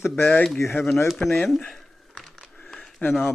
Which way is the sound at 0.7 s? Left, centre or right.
Centre.